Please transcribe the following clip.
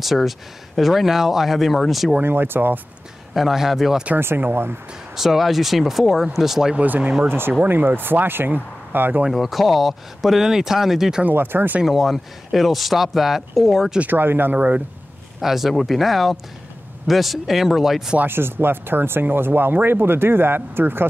Sensors is right now I have the emergency warning lights off and I have the left turn signal on. So as you've seen before, this light was in the emergency warning mode, flashing, going to a call, but at any time they do turn the left turn signal on, it'll stop that, or just driving down the road as it would be now, this amber light flashes left turn signal as well. And we're able to do that through